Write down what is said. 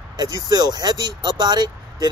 If you feel heavy about it, then